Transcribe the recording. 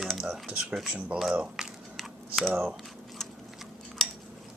In the description below. So.